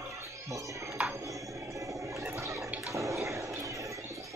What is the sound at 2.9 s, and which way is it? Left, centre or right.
Bathtub, right.